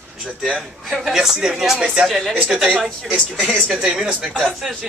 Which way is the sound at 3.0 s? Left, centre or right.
Right.